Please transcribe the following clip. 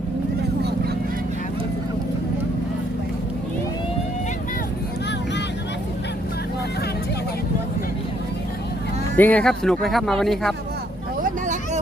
เป็นไงครับ สนุกไหมครับมาวันนี้ครับ โอ้น่ารักเออ